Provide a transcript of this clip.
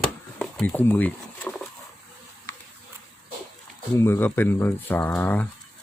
มีคู่มืออีก คู่มือก็เป็นภาษา